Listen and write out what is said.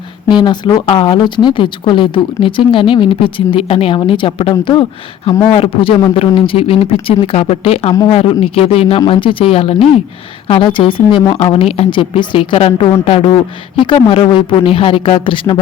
నేను అసలు ఆ ఆలోచనే తెచ్చుకోలేదు, నిజంగానే వినిపించింది అని అవని చెప్పడంతో అమ్మవారు పూజ మందిరం నుంచి వినిపించింది కాబట్టే అమ్మవారు నీకేదైనా మంచి చేయాలని అలా చేసిందేమో అవని అని చెప్పి శ్రీకర్ అంటూ ఉంటాడు. ఇక మరోవైపు నిహారిక కృష్ణ.